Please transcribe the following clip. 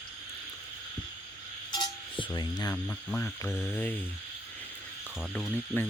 สวยงามมากๆ เลย ขอดูนิดนึง